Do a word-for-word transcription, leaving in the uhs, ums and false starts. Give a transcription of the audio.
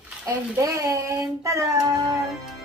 And then, tada!